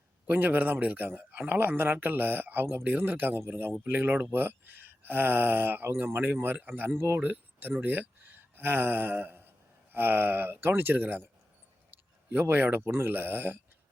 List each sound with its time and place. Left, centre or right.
0.3 s speech: right
6.9 s speech: right
7.2 s speech: right
12.3 s speech: right